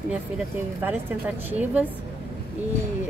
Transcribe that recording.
Minha filha teve várias tentativas e